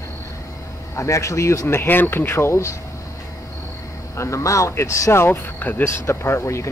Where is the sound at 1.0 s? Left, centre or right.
Left.